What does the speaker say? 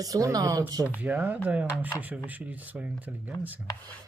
Nie Przesunąć. podpowiadaj, on musi się wysilić swoją inteligencją.